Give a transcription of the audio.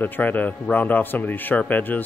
To try to round off some of these sharp edges.